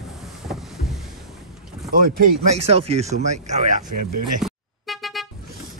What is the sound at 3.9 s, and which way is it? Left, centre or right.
Speech, right.